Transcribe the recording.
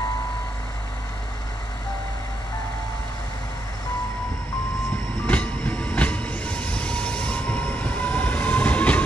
(no speech)